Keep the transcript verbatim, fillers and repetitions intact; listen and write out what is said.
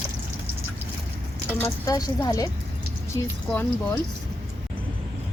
तर मस्त असे झाले cheese corn balls.